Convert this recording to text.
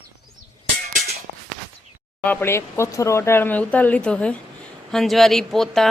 આપણે એક કોથરો અટાણમાં ઉતારી લીધો છે. હંજવારી પોતા.